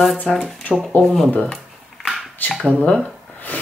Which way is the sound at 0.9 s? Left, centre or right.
Left.